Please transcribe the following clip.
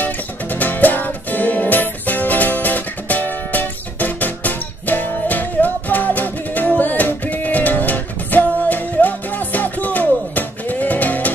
Танкист. Я ее полюбил, полюбил за ее красоту.